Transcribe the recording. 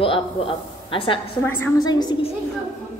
Go up, go up. Asa, sumasama sa'yo. Sige, sige.